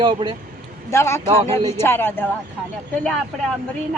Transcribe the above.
જવું પડે? દવાખાને. દવાખાને લઈ ગયા? બિચારા દવાખાને પેલા આપણે અમરીના.